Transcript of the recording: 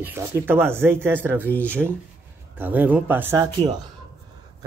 Isso, aqui tá o azeite extra virgem, tá vendo? Vamos passar aqui, ó.